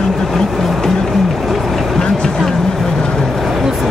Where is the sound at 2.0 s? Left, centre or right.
Centre.